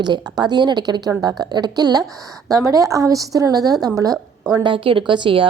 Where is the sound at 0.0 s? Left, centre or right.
Right.